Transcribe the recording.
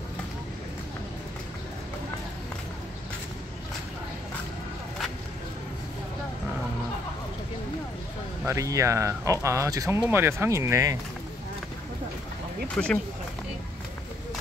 마리아. 아, 저기 성모 마리아 상이 있네. 조심.